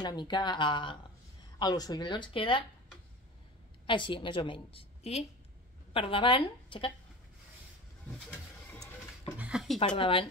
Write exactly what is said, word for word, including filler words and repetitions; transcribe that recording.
Una mica a, a lo suyo. Llavors queda així, més o menys. I per davant, aixeca't. Per davant.